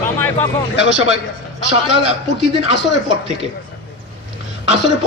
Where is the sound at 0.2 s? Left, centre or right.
Centre.